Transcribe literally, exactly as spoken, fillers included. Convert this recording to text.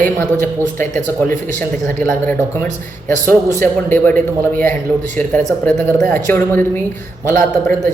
काही महत्त्वाच्या पोस्ट आहेत, त्याचं क्वालिफिकेशन, त्याच्यासाठी लागणारे डॉक्युमेंट्स, या सर्व गोष्टी आपण day by day तुम्हाला मी या हँडलवरती शेअर करायचा प्रयत्न करत आहे. आजच्या व्हिडिओमध्ये तुम्ही मला आतापर्यंत.